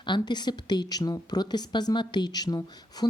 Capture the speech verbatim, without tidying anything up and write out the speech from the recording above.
антисептичну, протиспазматичну,